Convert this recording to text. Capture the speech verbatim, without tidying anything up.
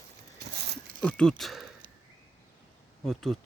Отут. Отут.